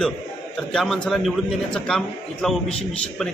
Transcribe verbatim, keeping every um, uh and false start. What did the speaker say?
तर त्या माणसाला निवडून देण्याचं काम इथला ओबीसी निश्चितपणे.